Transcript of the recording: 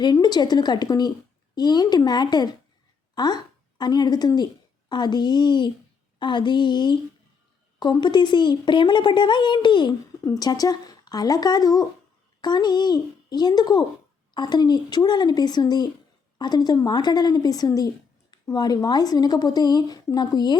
రెండు చేతులు కట్టుకుని ఏంటి మ్యాటర్ ఆ అని అడుగుతుంది. అది అది కొంపు తీసి ప్రేమలో పడ్డావా ఏంటి? చచ్చా అలా కాదు, కానీ ఎందుకో అతనిని చూడాలనిపిస్తుంది, అతనితో మాట్లాడాలనిపిస్తుంది. వాడి వాయిస్ వినకపోతే నాకు ఏ